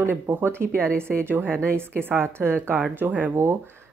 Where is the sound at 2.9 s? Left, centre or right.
Right.